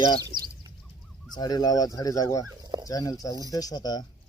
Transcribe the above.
या झाडे लावा झाडे जागवा चॅनलचा उद्देश होता.